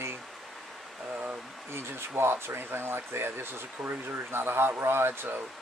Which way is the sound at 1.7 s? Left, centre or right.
Right.